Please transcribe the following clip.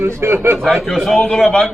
Sen köse olduğuna bak.